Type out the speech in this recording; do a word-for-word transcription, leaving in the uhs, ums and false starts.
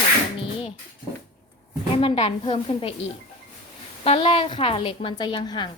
อันนี้ ให้มันดันเพิ่มขึ้นไปอีก ตอนแรกค่ะเหล็กมันจะยังห่าง